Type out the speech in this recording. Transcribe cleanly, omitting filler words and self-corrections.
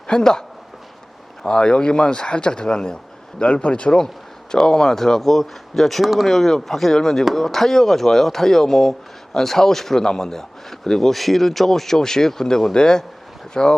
휀다. 아, 여기만 살짝 들어갔네요. 날파리처럼 조금 하나 들어갔고, 이제 주유구는 여기 밖에 열면 되고요. 타이어가 좋아요. 타이어 뭐 한 40, 50% 남았네요. 그리고 휠은 조금씩 조금씩 군데군데.